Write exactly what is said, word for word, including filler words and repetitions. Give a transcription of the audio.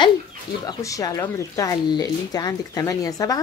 قل يبقى خشي على العمر بتاع اللي انت عندك تمانية سبعة.